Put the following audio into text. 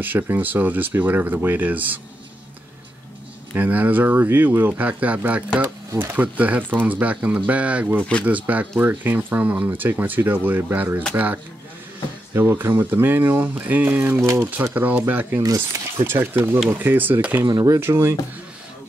Shipping, so it'll just be whatever the weight is. And that is our review. We'll pack that back up. We'll put the headphones back in the bag. We'll put this back where it came from. I'm going to take my two AA batteries back. It will come with the manual, and we'll tuck it all back in this protective little case that it came in originally.